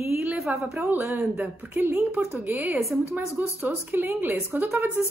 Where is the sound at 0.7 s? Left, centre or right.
Right.